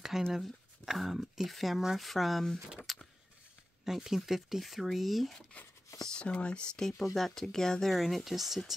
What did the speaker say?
Kind of ephemera from 1953. So I stapled that together and it just sits